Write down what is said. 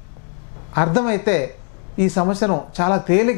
అర్థమైతే ఈ సమస్యను చాలా తేలిక.